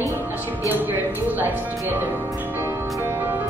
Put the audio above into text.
As you build your new lives together.